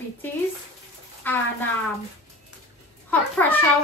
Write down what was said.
Diabetes, and her pressure.